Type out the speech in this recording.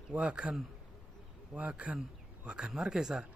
Waa kan, waa kan, waa kan, ma arkaysaa?